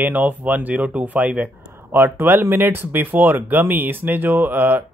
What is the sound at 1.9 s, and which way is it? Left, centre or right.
Speech, right.